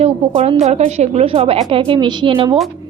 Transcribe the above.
উপকরণ দরকার সেগুলো সব একে একে মিশিয়ে নেব।